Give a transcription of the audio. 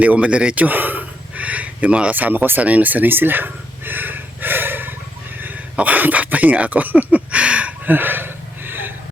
Hindi ko madiretso. Yung mga kasama ko, sanay na sanay sila. Ako, papahinga ako.